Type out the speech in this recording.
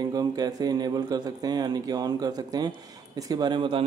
को हम कैसे इनेबल कर सकते हैं, यानी कि ऑन कर सकते हैं, इसके बारे में बताने।